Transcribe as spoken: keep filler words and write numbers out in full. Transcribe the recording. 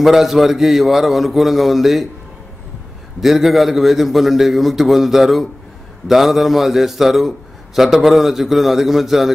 కుంభరాశి వారికి ఈ వారం అనుకూలంగా ఉంది. దీర్ఘకాలిక వేధింపుల నుండి విముక్తి పొందుతారు. దాన ధర్మాలు చేస్తారు. చట్టపరమైన చిక్కులను అధిగమించడానికి.